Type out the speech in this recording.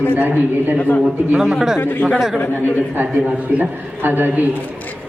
ಎಲ್ಲರಿಗೂ ಒಟ್ಟಿಗೆ ನೀಡಲು ಸಾಧ್ಯವಾಗ್ತಿಲ್ಲ. ಹಾಗಾಗಿ.